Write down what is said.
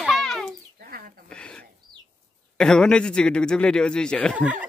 Ono chi chik duk juk le de oju.